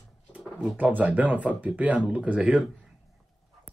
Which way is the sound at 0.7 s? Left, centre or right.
Centre.